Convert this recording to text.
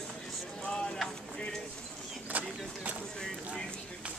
Entre todas las mujeres, bendito es el fruto de tu vientre.